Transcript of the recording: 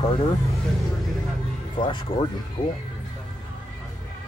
Carter. Flash Gordon, cool.